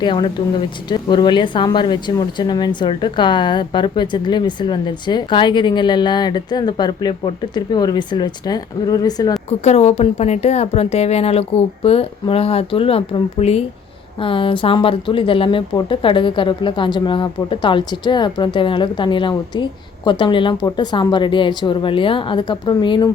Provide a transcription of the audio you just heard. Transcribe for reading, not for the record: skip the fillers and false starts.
அவனை தூங்க வச்சுட்டு ஒரு வழியாக சாம்பார் வச்சு முடிச்சிடணுமேன்னு சொல்லிட்டு பருப்பு வச்சதுலேயே விசில் வந்துருச்சு. காய்கறிகள் எல்லாம் எடுத்து அந்த பருப்புலேயே போட்டு திருப்பி ஒரு விசில் வச்சுட்டேன். ஒரு விசில் வந்து குக்கர் ஓப்பன் பண்ணிவிட்டு அப்புறம் தேவையான அளவுக்கு உப்பு, மிளகாத்தூள், அப்புறம் புளி, சாம்பார் தூள் இதெல்லாமே போட்டு கடுகு, கருவேப்பிலை, காஞ்ச மிளகா போட்டு தாளிச்சிட்டு அப்புறம் தேவையான அளவுக்கு தண்ணியெல்லாம் ஊற்றி கொத்தமல்லியெல்லாம் போட்டு சாம்பார் ரெடி ஆயிடுச்சு ஒரு வழியாக. அதுக்கப்புறம் மீனும்.